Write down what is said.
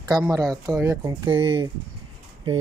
Cámara todavía con qué.